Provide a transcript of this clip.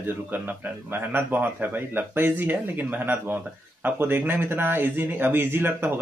जरूर करना फ्रेंड। मेहनत बहुत है भाई, लगता इजी है लेकिन मेहनत बहुत है। आपको देखने में इतना इजी नहीं, अभी इजी लगता होगा।